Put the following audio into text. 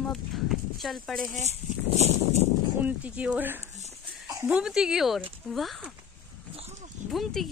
हम अब चल पड़े हैं उन्नति की ओर, भूमती की ओर। वाह, भूमती।